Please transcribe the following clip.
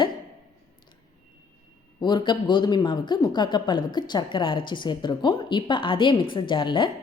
1 cup கோதுமை மாவுக்கு 3/4 cup அளவுக்கு சர்க்கரை அரைச்சி சேர்த்துருக்கோம். இப்போ அதே மிக்சர் ஜாரில்.